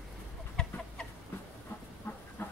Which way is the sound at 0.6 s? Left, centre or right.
Centre.